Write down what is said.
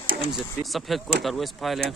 MZP Sub Headquarter West Phaileng.